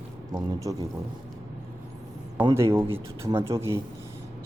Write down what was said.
먹는 쪽이고요. 가운데 여기 두툼한 쪽이.